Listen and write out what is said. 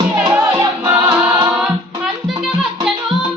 అందుకే వచ్చెను.